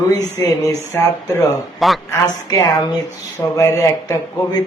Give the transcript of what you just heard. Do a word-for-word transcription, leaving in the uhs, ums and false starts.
দুই শ্রেণীর ছাত্র। আজকে আমি সবাই একটা কবিতা।